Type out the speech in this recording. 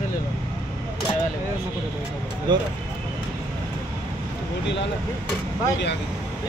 ले लो, चाय वाले। रोटी लाना। रोटी आ गई।